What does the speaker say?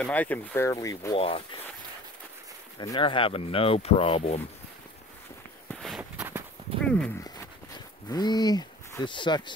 And I can barely walk. And they're having no problem. Me, this sucks.